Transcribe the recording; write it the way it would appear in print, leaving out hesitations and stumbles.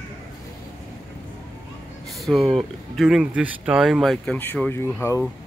So during this time I can show you how